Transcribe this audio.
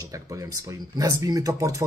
Że tak powiem, swoim, nazwijmy to portfolio.